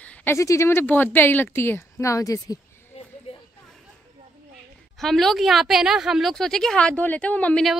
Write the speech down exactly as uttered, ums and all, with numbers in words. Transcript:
ऐसी चीजें मुझे बहुत प्यारी लगती है गांव जैसी। हम लोग यहाँ पे है ना, हम लोग सोचे कि हाथ धो लेते हैं, वो मम्मी ने।